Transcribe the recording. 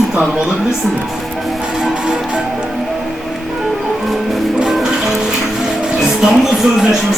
Sultanım olabilirsiniz. İstanbul Sözleşmesi.